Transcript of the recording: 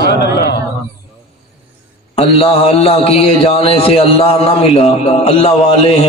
اللہ اللہ کیے جانے سے اللہ نہ ملا، اللہ والے ہیں۔